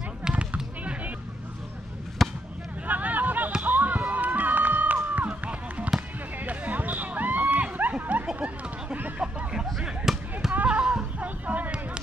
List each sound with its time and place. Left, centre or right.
0.3 s basketball bounce: right
2.2 s basketball bounce: centre
2.9 s a sound: right
3.6 s basketball bounce: right
4.0 s run: right
6.4 s a sound: right
9.8 s basketball bounce: centre
10.5 s a sound: right
11.1 s music: right